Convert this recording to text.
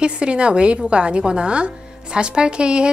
MP3나 웨이브가 아니거나 48K.